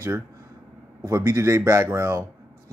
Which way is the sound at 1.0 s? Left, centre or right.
Right.